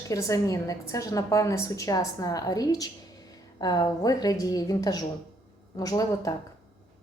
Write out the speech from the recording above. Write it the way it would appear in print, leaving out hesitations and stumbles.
Шкірзамінник. Це вже, напевне, сучасна річ у вигляді вінтажу. Можливо, так.